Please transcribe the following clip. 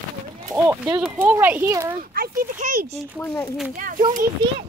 Oh, there's a hole right here. I see the cage. There's one right here. Yeah, don't you see it?